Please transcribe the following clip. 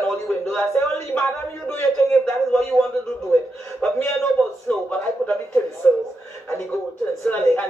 All the windows. I say, only madam, you do your thing. If that is what you want to do, do it. But me, I know about snow, but I put up the tinsels and the gold tinsel and